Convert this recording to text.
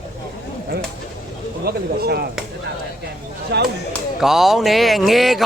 ဟိုဘက်ကလေးကရှား ကောင်းတယ်ငယ်။